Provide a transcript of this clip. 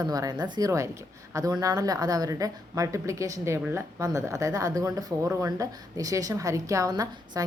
എന്ന് പറയുന്നത് 0 ആയിരിക്കും. അതുകൊണ്ടാണല്ലോ അത് അവരുടെ മൾട്ടിപ്ലിക്കേഷൻ ടേബിളിൽ വന്നത്. അതായത് അതുകൊണ്ട് 4 കൊണ്ട് നിശേഷം ഹരിക്കാവുന്ന.